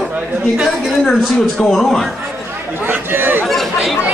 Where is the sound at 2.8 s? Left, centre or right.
Right.